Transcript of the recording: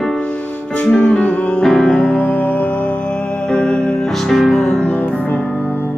To the wise and the fool.